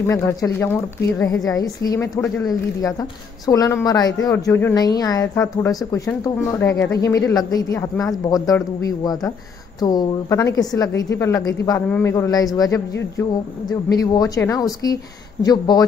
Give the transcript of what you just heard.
मैं घर चली जाऊँ और फिर रह जाए, इसलिए मैं थोड़ा जल्दी जल्दी दिया था। 16 नंबर आए थे और जो जो नहीं आया था थोड़ा सा क्वेश्चन तो रह गया था। ये मेरे लग गई थी हाथ में, आज बहुत दर्द भी हुआ था, तो पता नहीं किससे लग गई थी, पर लग गई थी। बाद में मेरे को रियलाइज़ हुआ जब जो मेरी वॉच है ना, उसकी जो वॉच।